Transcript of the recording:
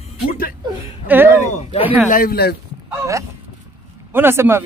Ute. Yaani live live. Unasema.